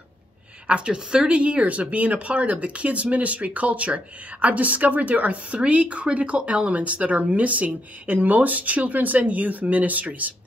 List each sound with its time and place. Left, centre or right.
0.7 s speech: centre